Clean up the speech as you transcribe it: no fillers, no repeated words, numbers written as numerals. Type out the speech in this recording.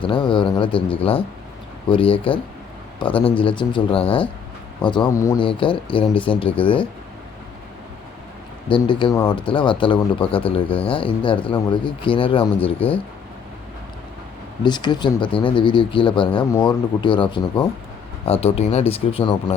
விவரங்களை தெரிஞ்சுக்கலாம். ஒரு ஏக்கர் 15 லட்சம் சொல்கிறாங்க. மொத்தமாக 3 ஏக்கர் 2 சென்ட் இருக்குது. திண்டுக்கல் மாவட்டத்தில் வத்தலகுண்டு பக்கத்தில் இருக்குதுங்க. இந்த இடத்துல உங்களுக்கு கிணறு அமைஞ்சிருக்கு. டிஸ்கிரிப்ஷன் பார்த்தீங்கன்னா இந்த வீடியோ கீழே பாருங்கள், மோர்னு குட்டி ஒரு ஆப்ஷன் இருக்கும். அதை தொட்டிங்கன்னா டிஸ்கிரிப்ஷன் ஓப்பன்.